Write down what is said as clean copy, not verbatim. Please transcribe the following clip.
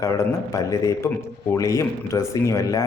അവിടെ നിന്ന് പല്ല് തേപ്പും കുളിയും ഡ്രസ്സിങ്ങും എല്ലാം.